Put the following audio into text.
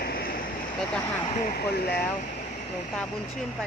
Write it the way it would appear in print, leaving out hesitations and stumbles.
ก็จะห่างผู้คนแล้ว หลวงตาบุญชื่นปัญ